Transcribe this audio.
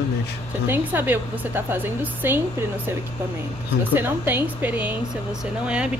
Você tem que saber o que você está fazendo sempre no seu equipamento. Se você não tem experiência, você não é